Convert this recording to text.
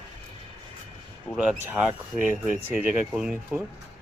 পুরা ঝাঁক হয়ে হয়েছে এই জায়গায় কলমি ফুল।